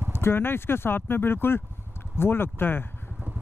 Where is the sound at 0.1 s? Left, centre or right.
Left.